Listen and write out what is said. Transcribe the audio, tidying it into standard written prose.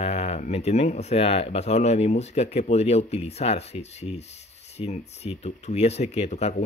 ¿Me entienden? O sea, basado en lo de mi música, ¿qué podría utilizar si tuviese que tocar con